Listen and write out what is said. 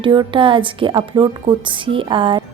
ভিডিওটা আজকে আপলোড করছি। আর